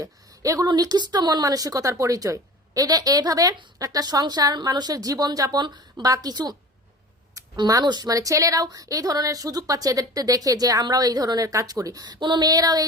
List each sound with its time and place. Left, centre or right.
0.0 s a sound: right
0.8 s a woman's voice: right
7.4 s a sound: right
7.7 s speech: right
12.0 s a woman's voice: right
12.5 s speech: right